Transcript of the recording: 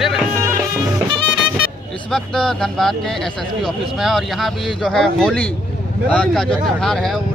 इस वक्त धनबाद के एसएसपी ऑफिस में है और यहाँ भी जो है होली का जो त्यौहार है वो।